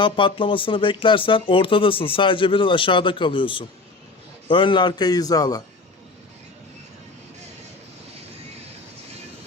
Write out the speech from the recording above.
Patlamasını beklersen ortadasın. Sadece biraz aşağıda kalıyorsun. Önle arkayı hizala.